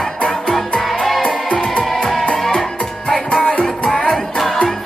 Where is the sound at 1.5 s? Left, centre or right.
Centre.